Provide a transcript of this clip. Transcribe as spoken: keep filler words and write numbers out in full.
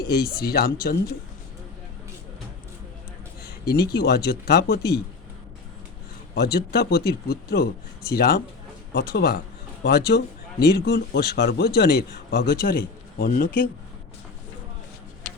এই শ্রীরামচন্দ্র? ইনি কি অযোধ্যাপতি, অযোধ্যাপতির পুত্র শ্রীরাম, অথবা অজ নির্গুণ ও সর্বজনের অগোচরে অন্য কেউ?